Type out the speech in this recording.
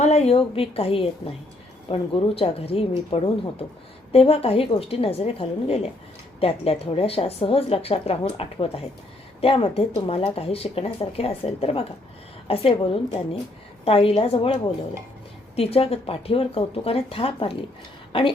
मला योग बीग काही येत नाही, पण गुरुच्या घरी मी पडून होतो तेव्हा काही गोष्टी नजरेखालून गेल्या. त्यातल्या थोड्याशा सहज लक्षात राहून आठवत आहेत. त्यामध्ये तुम्हाला काही शिकण्यासारखे असेल तर बघा. असे बोलून त्यांनी ताईला जवळ बोलवले. तिच्या पाठीवर कौतुकाने थाप मारली आणि.